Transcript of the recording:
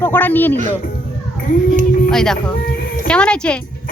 পকোড়া নিয়ে নিল। ওই দেখো কেমন হয়েছে।